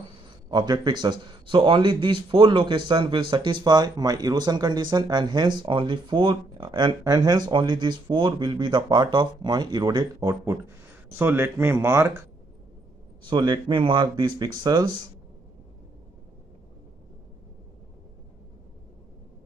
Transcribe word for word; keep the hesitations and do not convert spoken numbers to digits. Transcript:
object pixels. So only these four locations will satisfy my erosion condition, and hence only four and, and hence only these four will be the part of my eroded output. So let me mark so let me mark these pixels.